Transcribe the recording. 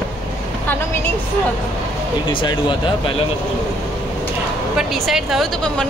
આનો મિનિંગ શું હતો? ये डिसाइड हुआ था, पहले मत बोलो. પણ ડિસાઈડ થયું હતું, પણ મને.